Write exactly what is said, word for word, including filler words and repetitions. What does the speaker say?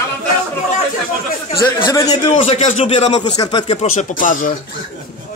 Że, żeby nie było, że każdy ubiera mokrą skarpetkę, proszę po parze.